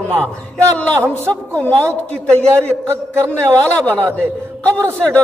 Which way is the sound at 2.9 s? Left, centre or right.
Right.